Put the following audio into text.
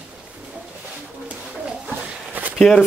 Pierwszy.